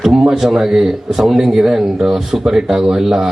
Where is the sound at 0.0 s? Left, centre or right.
Centre.